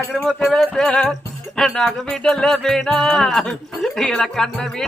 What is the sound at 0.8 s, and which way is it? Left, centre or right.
Music, centre.